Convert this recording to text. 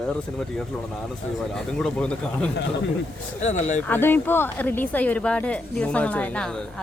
വേറെ സിനിമ തിയേറ്ററിലാണ് നാനും ശ്രീബാല, അതും കൂടെ പോയൊന്ന് കാണും. അതും ഇപ്പോൾ റിലീസായി ഒരുപാട് ദിവസങ്ങളായി.